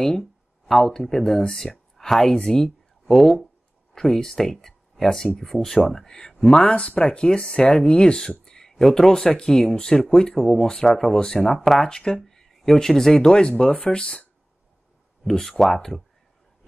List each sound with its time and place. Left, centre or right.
0.0 s speech: centre
6.6 s speech: left
15.4 s speech: centre